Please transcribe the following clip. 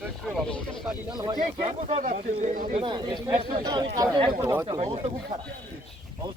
কে কে কোথায় যাচ্ছে? অবস্থা খুব খারাপ।